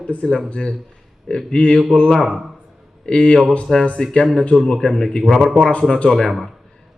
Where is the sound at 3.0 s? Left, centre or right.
Left.